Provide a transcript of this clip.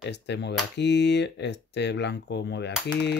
Este mueve aquí, este blanco mueve aquí.